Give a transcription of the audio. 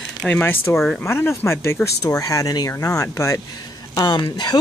I mean, my store, I don't know if my bigger store had any or not, but